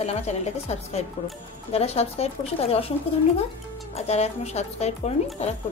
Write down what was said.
তাহলে আমার চ্যানেলটাকে সাবস্ক্রাইব করো। যারা সাবস্ক্রাইব করেছো তাদের অসংখ্য ধন্যবাদ, আর যারা এখনও সাবস্ক্রাইব করোনি তারা।